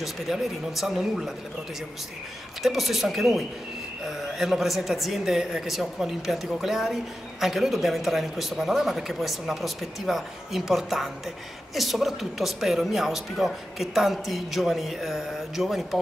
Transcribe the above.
Ospedalieri non sanno nulla delle protesi acustiche. Al tempo stesso anche noi erano presenti aziende che si occupano di impianti cocleari, anche noi dobbiamo entrare in questo panorama perché può essere una prospettiva importante e soprattutto spero e mi auspico che tanti giovani.